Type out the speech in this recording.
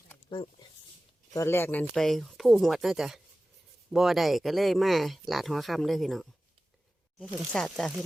ตอนแรกนั้นไปผู้หวดเนาะจ้ะ บ่ได้ก็เลยมาหลาดหอคำเลยพี่น้อง นี่ถึงศาสตร์จ้ะพี่